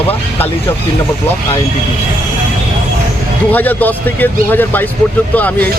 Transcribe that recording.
কালীচক 3 নম্বর block INTTUC. 2010 থেকে 2022 পর্যন্ত আমি এই